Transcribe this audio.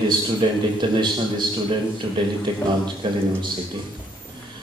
Student, international student to Delhi Technological University.